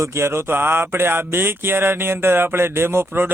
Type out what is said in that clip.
ક્યારો. તો આ આપણે આ બે ક્યારાની અંદર આપણે ડેમો પ્રોડક્ટ.